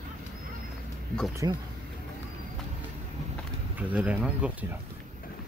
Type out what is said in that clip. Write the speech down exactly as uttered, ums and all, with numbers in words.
Готино. Определено е готино.